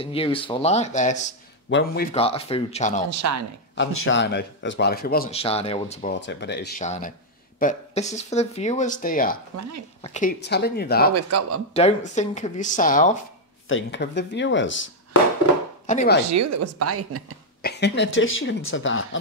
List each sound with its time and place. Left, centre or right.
0.0 s speech: centre
3.1 s speech: right
3.7 s speech: left
9.6 s speech: right
10.0 s speech: centre
11.1 s speech: right
11.7 s speech: centre
15.9 s speech: centre
16.3 s speech: right
17.6 s speech: left